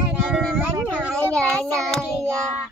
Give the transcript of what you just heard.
तो पैसा लगेगा।